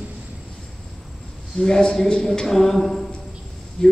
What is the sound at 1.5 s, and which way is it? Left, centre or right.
A man's voice, centre.